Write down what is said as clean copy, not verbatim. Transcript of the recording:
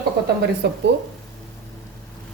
ಕೊತ್ತಂಬರಿ ಸೊಪ್ಪು.